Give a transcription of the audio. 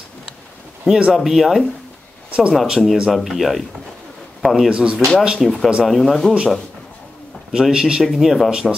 Nie zabijaj. Co znaczy nie zabijaj? Pan Jezus wyjaśnił w kazaniu na górze, że jeśli się gniewasz na